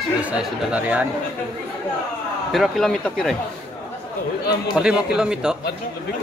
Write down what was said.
Selesai sudah larian. Piro kilometer kira? 5 kilometer.